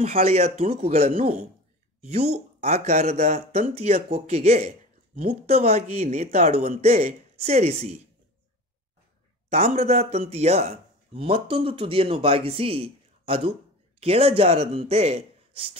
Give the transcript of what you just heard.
ಹಾಳೆಯ ತುಣುಕುಗಳನ್ನು ಯು ಆಕಾರದ ತಂತಿಯ ಕೊಕ್ಕೆಗೆ ಮುಕ್ತವಾಗಿ ನೇತಾಡುವಂತೆ ಸೇರಿಸಿ. ತಾಮ್ರದ ತಂತಿಯ ಮತ್ತೊಂದು ತುದಿಯನ್ನು ಬಾಗಿಸಿ ಅದು ಕೆಳಜಾರದಂತೆ.